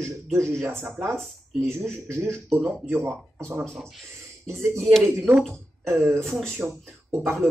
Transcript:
De juger à sa place, les juges jugent au nom du roi, en son absence. Il y avait une autre fonction au Parlement.